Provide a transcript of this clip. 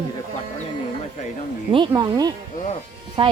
สิได้ปัดเอาเนี่ยนี่มาใส่น้ำอีก นี่หมองนี่ เออ ใส่